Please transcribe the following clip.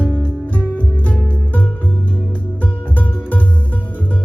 (no speech)